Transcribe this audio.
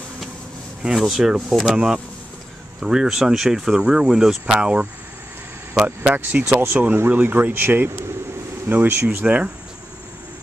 Handles here to pull them up. The rear sunshade for the rear windows power, but back seat's also in really great shape. No issues there.